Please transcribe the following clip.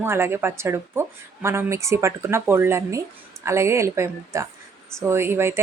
అలాగే పచ్చడుప్పు, మనం మిక్సీ పట్టుకున్న పొళ్ళన్నీ, అలాగే ఎల్లిపాయ ముద్ద. సో ఇవైతే.